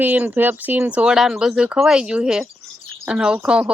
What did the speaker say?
ફેફસી soda ને બધું ખવાઈ ગયું છે. અને હવે.